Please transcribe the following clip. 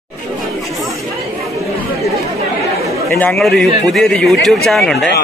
ഞങ്ങളൊരു പുതിയൊരു യൂട്യൂബ് ചാനലുണ്ട്.